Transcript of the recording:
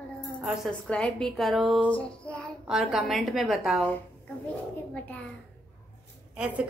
और सब्सक्राइब भी करो और कमेंट में बताओ। ऐसे।